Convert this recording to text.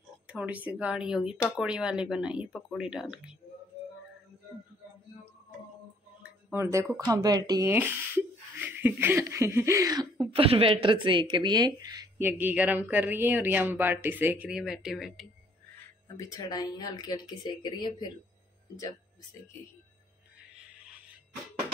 थोड़ी सी गाढ़ी होगी, पकौड़ी वाली बनाई है, पकौड़ी डाल के। और देखो कहाँ बैठी है, ऊपर बैटर सेक रही है, ये घी गरम कर रही है और यहाँ बाटी सेक रही है बैठी बैठी। अभी चढ़ाई है, हल्की हल्की सेक रही है, फिर जब सेकेगी।